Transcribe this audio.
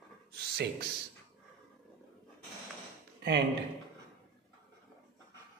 6 and.